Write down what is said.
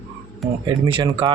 Admission card.